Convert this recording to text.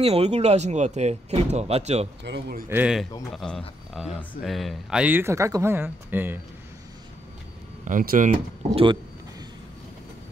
얼굴로 하신 것 같아 캐릭터 맞죠? 여러분 예. 너무 예. 아, 이렇게 깔끔하냐. 예. 아무튼 저.